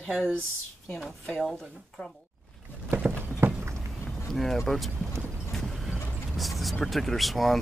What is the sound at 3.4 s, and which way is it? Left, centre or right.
Vehicle, right.